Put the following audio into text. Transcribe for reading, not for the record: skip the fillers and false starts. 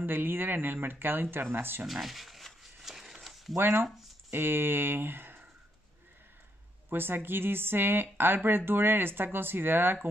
De líder en el mercado internacional. Bueno, pues aquí dice: Albrecht Dürer está considerada como